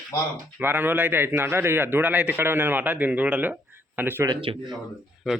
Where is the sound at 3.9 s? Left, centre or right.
Right.